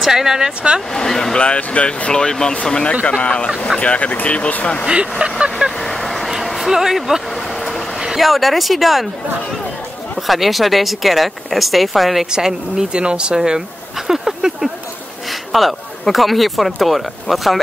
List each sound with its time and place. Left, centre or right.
0.0 s speech: centre
0.9 s speech: centre
1.4 s speech: left
3.1 s speech: left
5.2 s vehicle: right
5.8 s vehicle: centre
8.0 s speech: centre
10.1 s speech: centre
12.3 s speech: centre
14.0 s a sound: centre
15.5 s speech: centre